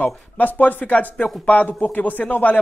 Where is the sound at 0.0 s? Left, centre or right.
Left.